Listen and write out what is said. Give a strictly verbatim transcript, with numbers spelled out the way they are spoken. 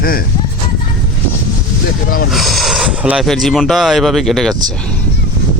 লাইফের জীবনটা এভাবে কেটে যাচ্ছে।